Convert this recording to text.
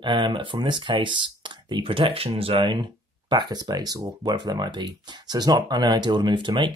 from this case, the protection zone back a space or wherever that might be. So it's not an ideal move to make.